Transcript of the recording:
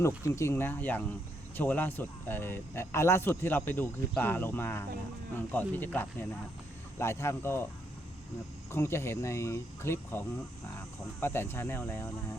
นุกจริง ๆ นะ อย่างโชว์ล่าสุด ล่าสุดที่เราไปดูคือปลาโลมานะก่อนที่จะกลับเนี่ยนะฮะหลายท่านก็ คงจะเห็นในคลิปของ ป้าแตนชาแนลแล้วนะฮะ